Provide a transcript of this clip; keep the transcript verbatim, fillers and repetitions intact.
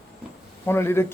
오늘 이렇게.